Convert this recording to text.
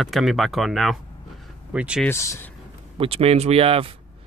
Coming back on now, which means we have